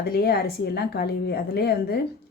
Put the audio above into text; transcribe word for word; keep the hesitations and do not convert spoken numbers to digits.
அதுலேயே அரிசியெல்லாம் கழுவி அதிலே வந்து.